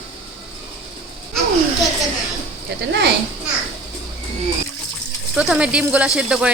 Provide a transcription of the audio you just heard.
কেটে নাই? কেটে নাই। না। প্রথমে ডিমগুলা সিদ্ধ করে।